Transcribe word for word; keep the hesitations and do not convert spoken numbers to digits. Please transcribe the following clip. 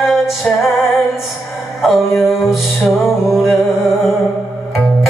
Chance on your shoulder.